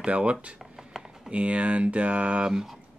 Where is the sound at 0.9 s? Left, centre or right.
Centre.